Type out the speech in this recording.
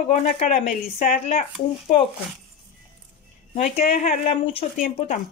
Fogón a caramelizarla un poco. No hay que dejarla mucho tiempo tampoco.